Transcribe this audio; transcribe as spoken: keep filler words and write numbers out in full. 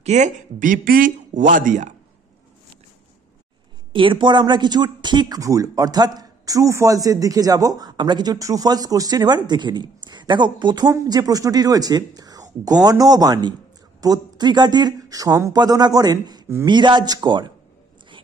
কে? BP Wadia. এরপর আমরা কিছু ঠিক ভুল অর্থাৎ ট্রু ফলসের দিকে যাব। আমরা কিছু true false question এবার দেখে নিই। দেখো, প্রথম যে প্রশ্নটি রয়েছে, গণবাণী পত্রিকাটির সম্পাদনা করেন মিরাজ কর।